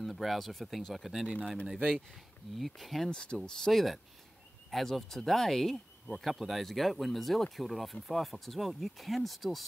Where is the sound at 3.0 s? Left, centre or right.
Left.